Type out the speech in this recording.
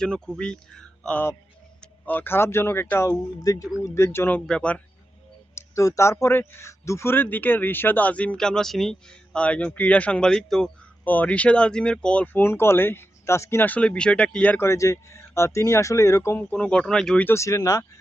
জন্য খুবই খারাপজনক একটা উদ্বেগজনক ব্যাপার। তো তারপরে দুপুরের দিকে রিশাদ আজিমকে আমরা চিনি, একজন ক্রীড়া সাংবাদিক। তো রিশাদ আজিমের ফোন কলে তাসকিন আসলে বিষয়টা ক্লিয়ার করে যে তিনি আসলে এরকম কোনো ঘটনায় জড়িত ছিলেন না।